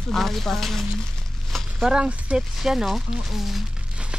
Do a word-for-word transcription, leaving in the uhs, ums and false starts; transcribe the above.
So, bali Apat. Parang, Parang set siya, no? Oo.